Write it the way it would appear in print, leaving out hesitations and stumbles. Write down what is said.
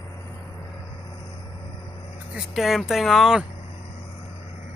Is this damn thing on?